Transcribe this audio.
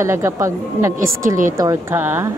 Talaga pag nag-escalator ka.